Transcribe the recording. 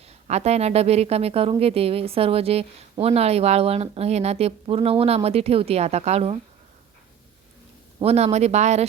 आता आहे ना डबे रिकामे करून घेते. सर्व जे उन्हाळी वाळवण हे ना ते पूर्ण उन्हामध्ये ठेवते आता काढून. उन्हामध्ये बाहेरच.